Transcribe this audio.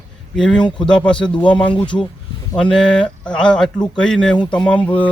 એવી હું ખુદા પાસે દુઆ માંગુ છું. અને આ આટલું કહીને હું તમામ.